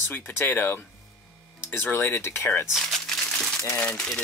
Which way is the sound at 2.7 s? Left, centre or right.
Centre.